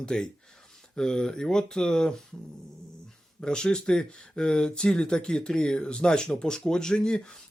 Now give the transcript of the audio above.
І от рашисти, ці літаки три значно пошкоджені.